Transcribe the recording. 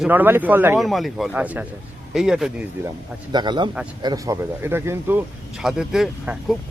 Normally ফল দাঁড়িয়ে। Normally ফল। আচ্ছা আচ্ছা। এই একটা জিনিস দিলাম, দেখালাম। এটা সবেদা, এটা কিন্তু ছাদেতে খুব।